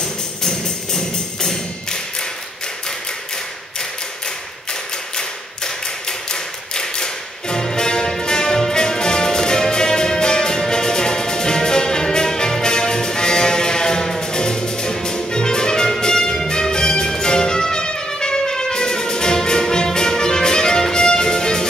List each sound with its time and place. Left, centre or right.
0.0 s music: left
5.1 s tap: left
14.2 s music: left